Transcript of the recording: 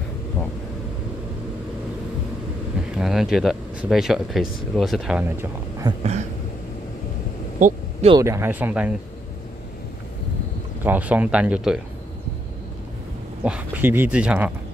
哦，男生觉得 Special X 如果是台湾的就好。哦，又有两台双单，搞双单就对了。哇，PP 自强号。